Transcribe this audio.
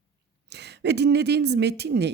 Ve dinlediğiniz metinle